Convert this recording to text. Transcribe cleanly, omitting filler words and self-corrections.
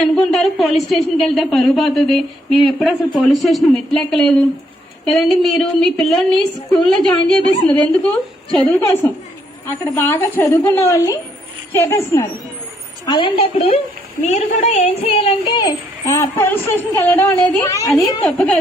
అనుకుంటారు పోలీస్ స్టేషన్కి వెళ్తే పరుగు పోతుంది, మేము ఎప్పుడు అసలు పోలీస్ స్టేషన్ మెట్లు ఎక్కలేదు కదండి. మీరు మీ పిల్లల్ని స్కూల్లో జాయిన్ చేపిస్తున్నారు ఎందుకు? చదువు కోసం. అక్కడ బాగా చదువుకున్న వాళ్ళని చేపిస్తున్నారు. అలాంటప్పుడు మీరు కూడా ఏం చేయాలంటే పోలీస్ స్టేషన్కి వెళ్ళడం అనేది అది తప్పు కదా.